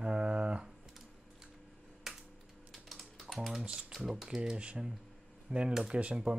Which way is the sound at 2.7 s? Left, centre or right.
Centre.